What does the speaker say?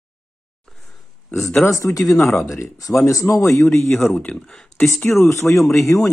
Здравствуйте, виноградари! С вами снова Юрий Егорутин. Тестирую в своем регионе.